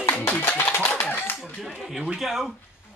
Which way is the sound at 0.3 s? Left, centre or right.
Left.